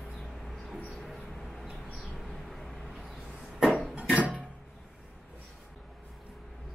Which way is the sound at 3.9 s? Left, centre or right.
Right.